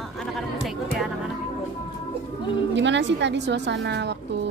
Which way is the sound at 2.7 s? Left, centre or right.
Right.